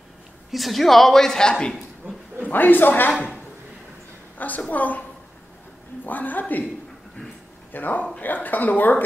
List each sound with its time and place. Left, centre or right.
0.5 s a man's voice: centre
2.0 s a sound: right
2.4 s speech: left
4.4 s speech: left
6.0 s speech: left
7.7 s speech: left